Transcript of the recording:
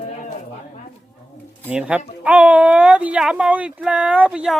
นี่นะครับ โอ้ยพี่ยามเอาอีกแล้วพี่ยาม